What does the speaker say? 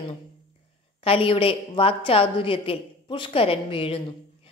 കലിയുടെ വാക്ചാതുര്യത്തിൽ പുഷ്കരൻ വീഴുന്നു.